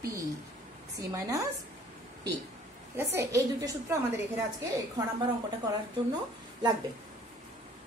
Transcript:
P, C minus P, ঠিক আছে? এই দুটো সূত্র আমাদের এখানে আজকে এই খ নাম্বার অঙ্কটা করার জন্য লাগবে।